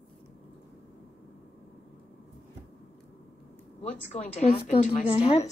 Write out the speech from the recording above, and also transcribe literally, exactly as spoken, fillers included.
What's going to happen to my What's going to status?